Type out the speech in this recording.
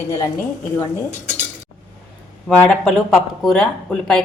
గింజలన్నీ ఇదిగోండి. వాడప్పలు, పప్పు కూర, ఉల్లిపాయ.